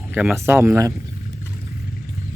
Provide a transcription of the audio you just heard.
จะมาซ่อมนะครับ